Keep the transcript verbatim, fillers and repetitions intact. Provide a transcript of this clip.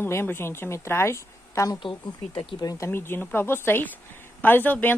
Não lembro, gente, a metragem, tá? Não tô com fita aqui pra mim tá medindo pra vocês. Mas eu vendo.